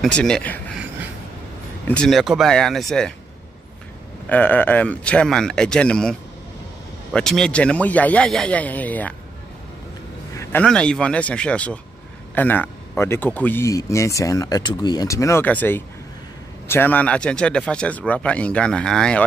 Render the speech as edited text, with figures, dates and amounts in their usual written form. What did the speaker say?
Nti ne ɛkɔbaeɛ ne sɛ chairman agya ne mu, watumi agya ne mu yayayayayaya. Ɛno na Yvonne Nelson hwɛɛ so ɛna ɔde koko yii nyinsɛn no ɛto gui. Nti me ne wo kasa yi, Chairman Akyɛnkyɛ, the fastest rapper in Ghana.